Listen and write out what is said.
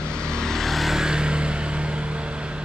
(no speech)